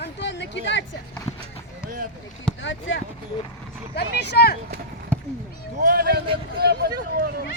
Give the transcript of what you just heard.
Антон, не кидаться! Не кидаться! Та Міша! Толя, не треба цього.